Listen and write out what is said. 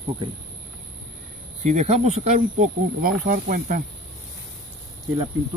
Ok. Si dejamos secar un poco, nos vamos a dar cuenta que la pintura